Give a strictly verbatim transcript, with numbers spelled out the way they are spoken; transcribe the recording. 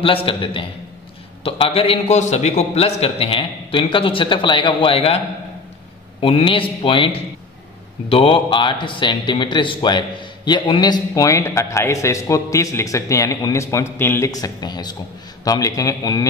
Plus कर देते हैं। तो अगर इनको सभी को प्लस करते हैं तो इनका जो क्षेत्रफल आएगा वो आएगा उन्नीस पॉइंट दो आठ सेंटीमीटर स्क्वायर। ये उन्नीस पॉइंट अट्ठाईस है, इसको तीस लिख सकते हैं, यानी उन्नीस पॉइंट तीन लिख सकते हैं इसको। तो हम लिखेंगे उन्नीस।